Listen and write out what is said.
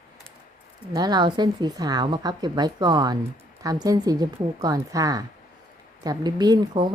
แล้วเราเส้นสีขาวมาพับเก็บไว้ก่อนทำเส้นสีชมพูก่อนค่ะ จับริบบิ้นโค้ง